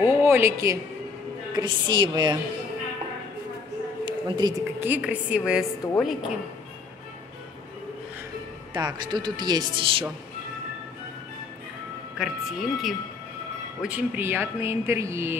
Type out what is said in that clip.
Столики красивые. Смотрите, какие красивые столики. Так, что тут есть еще? Картинки. Очень приятные интерьеры.